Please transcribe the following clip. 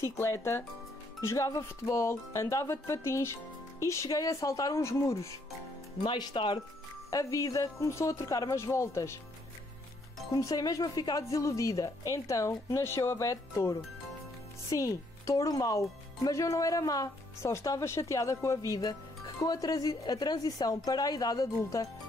Bicicleta, jogava futebol, andava de patins e cheguei a saltar uns muros. Mais tarde, a vida começou a trocar umas voltas. Comecei mesmo a ficar desiludida, então nasceu a Beth Touro. Sim, touro mau, mas eu não era má, só estava chateada com a vida, que com a transição para a idade adulta.